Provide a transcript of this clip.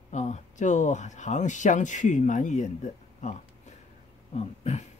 啊，就好像相去蛮远的啊。